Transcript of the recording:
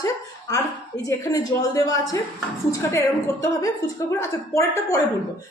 আর এই যে এখানে জল দেওয়া আছে, ফুচকাটা এরকম করতে হবে, ফুচকা করে। আচ্ছা, পরেরটা পরে বলবো।